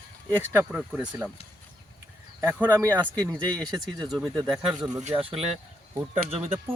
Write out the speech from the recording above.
Extra প্রয়োগ করেছিলাম। এখন আমি আজকে নিজেই এসেছি যে জমিতে দেখার জন্য যে আসলে ভুট্টার জমিতে।